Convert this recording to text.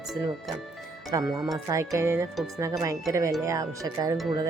ഫ്രൂട്ട്സിനുമൊക്കെ. റമളാൻ മാസമായി കഴിഞ്ഞ് കഴിഞ്ഞാൽ ഫ്രൂട്ട്സിനൊക്കെ ഭയങ്കര വിലയാണ്, ആവശ്യക്കാരും കൂടുതൽ.